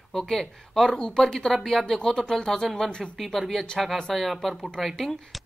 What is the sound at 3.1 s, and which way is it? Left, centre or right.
Speech, centre.